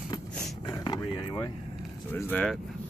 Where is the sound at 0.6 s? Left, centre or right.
Centre.